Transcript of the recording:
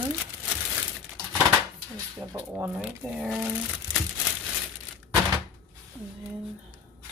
I'm just gonna put one right there. And then